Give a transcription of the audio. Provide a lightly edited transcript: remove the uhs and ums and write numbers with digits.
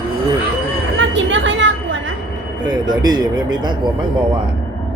เมื่อกี้ไม่ค่อยน่ากลัวนะ เออเดี๋ยวดิมันจะมีน่ากลัวมั่งบอกว่า